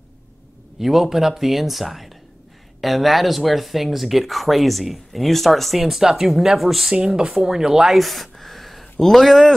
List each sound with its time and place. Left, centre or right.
0.7 s speech: centre
6.9 s speech: centre
7.9 s a sound: centre
9.0 s speech: centre